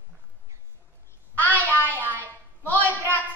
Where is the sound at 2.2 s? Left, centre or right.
Left.